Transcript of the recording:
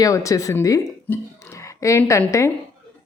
వచ్చేసింది. ఏంటంటే,